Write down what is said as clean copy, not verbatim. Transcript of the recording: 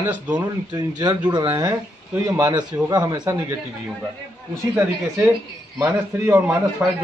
दोनों इंटीजर जुड़ रहे हैं तो ये माइनस ही होगा, हमेशा निगेटिव ही होगा। उसी तरीके से -3 और -5।